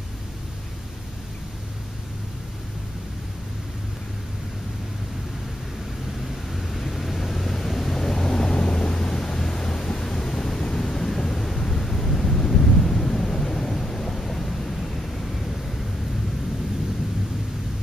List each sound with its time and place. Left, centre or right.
6.5 s vehicle: centre
8.0 s vehicle: centre
8.5 s thunder: left; by 15.0 s centre